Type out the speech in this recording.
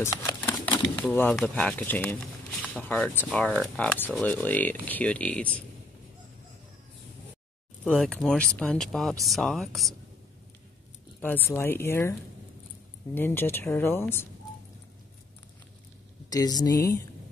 Love the packaging. The hearts are absolutely cuties. Look, more SpongeBob socks. Buzz Lightyear. Ninja Turtles. Disney.